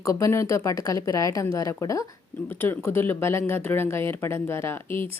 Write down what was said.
కొబ్బరి నూనెతో పాటు కలిపి రాయటం ద్వారా కూడా కుదుళ్ళు బలంగా దృఢంగా ఏర్పడడం ద్వారా ఈ.